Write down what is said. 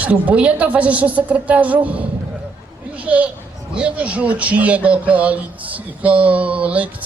Ślubuję, towarzyszu sekretarzu. I że nie wyrzuci jego kolekcji.